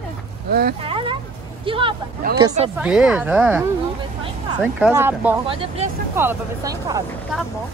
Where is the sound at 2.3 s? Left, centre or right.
Centre.